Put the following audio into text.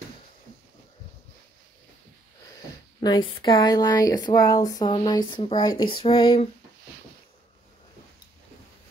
Nice skylight as well, so nice and bright this room.